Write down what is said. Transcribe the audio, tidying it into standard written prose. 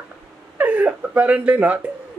Apparently not.